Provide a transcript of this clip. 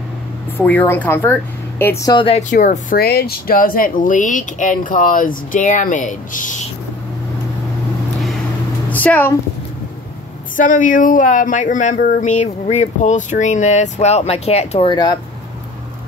For your own comfort. It's so that your fridge doesn't leak and cause damage. So, some of you might remember me reupholstering this. Well, my cat tore it up.